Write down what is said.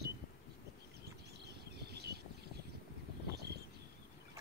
(no speech)